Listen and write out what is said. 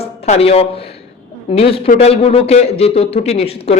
স্থানীয় নিউজ পোর্টালগুলোকে যে তথ্যটি নিশ্চিত করে।